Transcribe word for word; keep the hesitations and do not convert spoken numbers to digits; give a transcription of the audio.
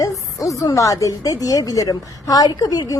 Uzun vadeli de diyebilirim. Harika bir gün.